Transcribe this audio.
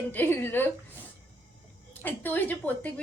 এগুলো। তো ওই যে প্রত্যেক।